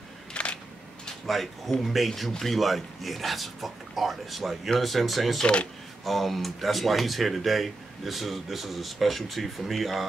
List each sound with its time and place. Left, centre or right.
0.3 s camera: left
1.2 s speech: centre
5.4 s speech: left
6.0 s speech: centre